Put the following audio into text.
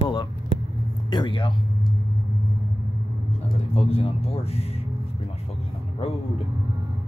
Hold up. Here we go. It's not really focusing on the Porsche. It's pretty much focusing on the road.